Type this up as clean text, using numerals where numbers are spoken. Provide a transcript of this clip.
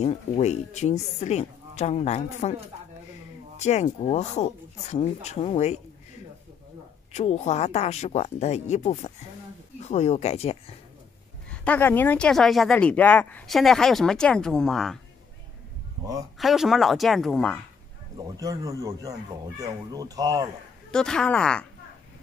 伪军司令张兰峰。建国后曾成为驻华大使馆的一部分，后又改建。大哥，您能介绍一下这里边现在还有什么建筑吗？啊？还有什么老建筑吗？老建筑有建，老建筑都塌了。都塌了。